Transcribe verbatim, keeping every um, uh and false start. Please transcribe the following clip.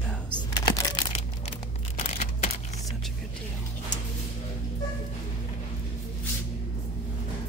Those. Such a good deal.